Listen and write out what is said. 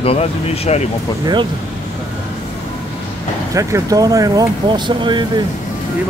Dolazimo i šarimo po Jel da? Čekaj, je to onaj lom posao ili?